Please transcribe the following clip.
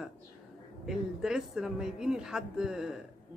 ال dress لما يجيني لحد.